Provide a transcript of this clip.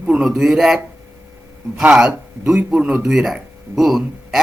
পূর্ণ দুইয়ের এক ভাগ 2 পূর্ণ দুইয়ের এক গুণ।